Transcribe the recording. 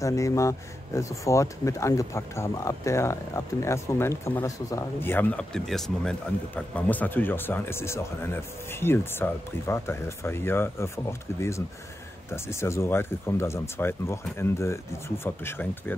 Unternehmer sofort mit angepackt haben. Ab dem ersten Moment, kann man das so sagen? Die haben ab dem ersten Moment angepackt. Man muss natürlich auch sagen, es ist auch eine Vielzahl privater Helfer hier vor Ort gewesen. Das ist ja so weit gekommen, dass am zweiten Wochenende die Zufahrt beschränkt werden.